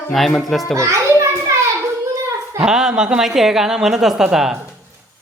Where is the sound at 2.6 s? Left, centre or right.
Centre.